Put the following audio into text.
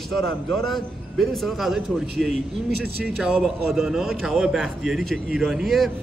هم دارن. بریم سراغ غذای ترکیه‌ای. این می‌شه چی؟ کباب آدانا، کباب بختیاری که ایرانیه.